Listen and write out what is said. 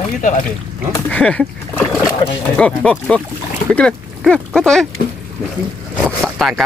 Ayo ta, Pak De. Oh. Iki lho, kotoke. Oh, tak tangkap.